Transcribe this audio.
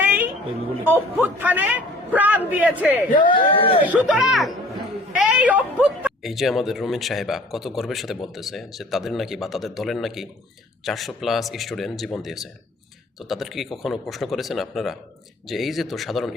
এই অভ্যুত্থানে প্রাণ দিয়েছে। সুতরাং এই অভ্যুত্থান এই যে আমাদের রুমিন সাহেবা কত গর্বের সাথে বলতেছে যে তাদের নাকি বা তাদের দলের নাকি 400+ স্টুডেন্ট জীবন দিয়েছে। তো তাদেরকে কি কখনো প্রশ্ন করেছেন আপনারা যে এই যে তো সাধারণ